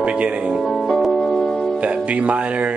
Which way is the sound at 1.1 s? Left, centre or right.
Centre.